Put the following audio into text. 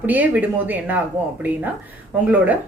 அப்படியே விடும்போது என்ன ஆகும் அப்படின்னா உங்களோட